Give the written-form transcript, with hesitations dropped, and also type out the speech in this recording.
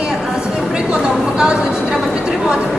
Своїм прикладом показують, що треба підтримувати.